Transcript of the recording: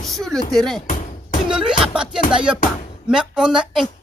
sur le terrain, qui ne lui appartient d'ailleurs pas. Mais on a